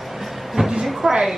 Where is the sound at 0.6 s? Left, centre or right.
Right.